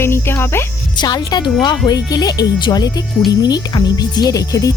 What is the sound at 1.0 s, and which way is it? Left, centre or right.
Speech, left.